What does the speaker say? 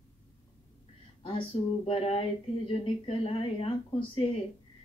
आंसू भराए थे जो निकल आए आंखों से।